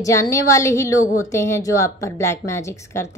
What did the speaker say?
जानने वाले ही लोग होते हैं जो आप पर ब्लैक मैजिक्स करते।